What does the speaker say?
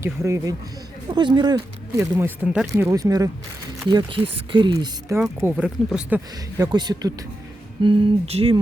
Гривень. Ну, розміри, я думаю, стандартні розміри, як і скрізь. Да, коврик. Ну, просто якось отут G.